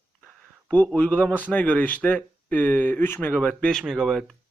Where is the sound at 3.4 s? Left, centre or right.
Centre.